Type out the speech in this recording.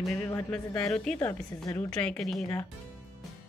में भी बहुत मज़ेदार होती है, तो आप इसे ज़रूर ट्राई करिएगा।